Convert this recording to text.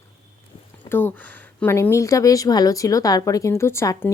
তো মানে মিলটা বেশ ভালো ছিল। তারপরে কিন্তু চাটনি।